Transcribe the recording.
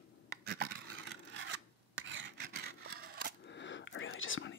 I really just want to